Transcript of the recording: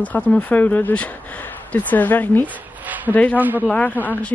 Het gaat om een veulen, dus dit werkt niet. Maar deze hangt wat lager en aangezien